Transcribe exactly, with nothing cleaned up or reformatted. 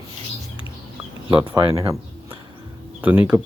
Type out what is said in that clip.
หลอดไฟนะครับ ตัวนี้ก็